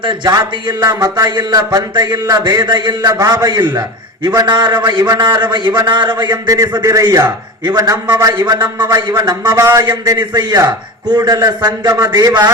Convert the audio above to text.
ಜಾತಿ ಇಲ್ಲ, ಮತ ಇಲ್ಲ, ಪಂಥ ಇಲ್ಲ, ಭೇದ ಇಲ್ಲ, ಭಾವ ಇಲ್ಲ. ಇವನಾರವ ಇವನಾರವ ಇವನಾರವ ಎಂದೆನಿಸದಿರಯ್ಯ, ಇವ ನಮ್ಮವ ಇವ ನಮ್ಮವ ಇವ ನಮ್ಮವ ಎಂದೆನಿಸಯ್ಯ. ಕೂಡಲ ಸಂಗಮ ದೇವ.